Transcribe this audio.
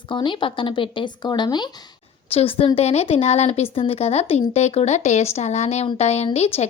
పక్కన పెట్టేసుకోవడమే. చూస్తుంటేనే తినాలనిపిస్తుంది కదా, తింటే కూడా టేస్ట్ అలానే ఉంటాయండి.